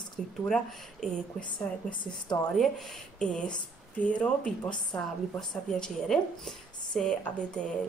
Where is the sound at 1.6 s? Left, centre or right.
Left.